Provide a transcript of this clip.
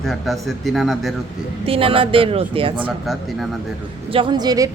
একটা আছে 3 আনা 1.5 রতি। 3 আনা 1.5 রতি, আচ্ছা। গলাটা 3 আনা 1.5 রতি। যখন যে রেট।